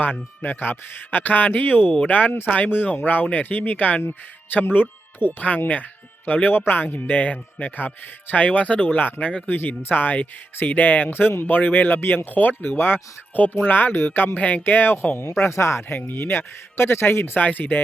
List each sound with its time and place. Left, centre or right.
0.0 s speech: left
8.9 s speech: left
9.6 s speech: left
13.3 s speech: left
14.3 s speech: left
14.6 s speech: left
16.0 s speech: left
17.3 s speech: left